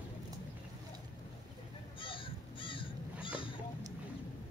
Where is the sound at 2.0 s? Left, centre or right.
Left.